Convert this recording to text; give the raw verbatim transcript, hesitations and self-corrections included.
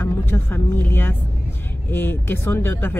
A muchas familias eh, que son de otras